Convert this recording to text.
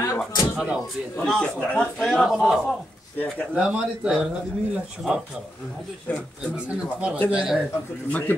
لا مالي طير، هذه مين لها شباب ترى. بس إحنا نتفرج. مكتب.